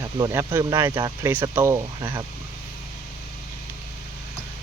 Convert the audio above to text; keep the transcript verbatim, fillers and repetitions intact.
ครับโหลดแอปเพิ่มได้จาก Play Store นะครับ